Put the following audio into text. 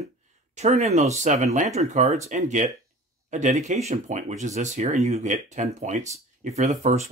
Turn in those 7 lantern cards and get a dedication point, which is this here, and you get 10 points if you're the first